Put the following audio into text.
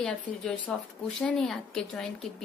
या फिर जो सॉफ्ट कुशन है आपके जॉइंट के।